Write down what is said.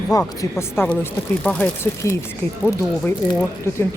В акцію поставили ось такий багет софіївський подовий. О, тут він.